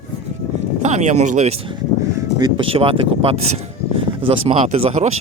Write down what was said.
Там є можливість відпочивати, купатися, засмагати за гроші.